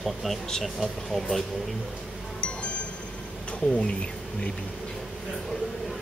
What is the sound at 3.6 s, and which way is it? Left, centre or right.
Speech, left.